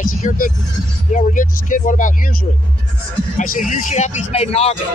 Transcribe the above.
I said, you're good, you're a religious kid. What about usury? I said, you should have these made in August.